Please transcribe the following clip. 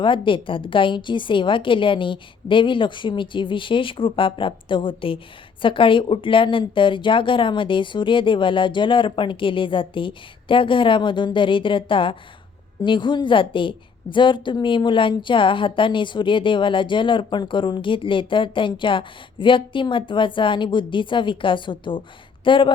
देतात. गायींची सेवा केल्याने देवी लक्ष्मीची विशेष कृपा प्राप्त होते. सकाळी उठल्यानंतर ज्या घरामध्ये सूर्यदेवाला जल अर्पण केले जाते त्या घरामधून दरिद्रता निघून जाते. जर तुम्ही मुलांच्या हाताने सूर्यदेवाला जल अर्पण करून घेतले तर त्यांच्या व्यक्तिमत्वाचा आणि बुद्धीचा विकास होतो. तर.